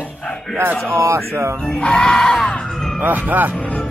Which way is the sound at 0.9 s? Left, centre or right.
Right.